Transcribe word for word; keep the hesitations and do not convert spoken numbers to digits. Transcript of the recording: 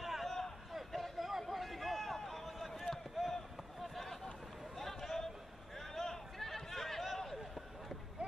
O cara ganhou a bola de novo.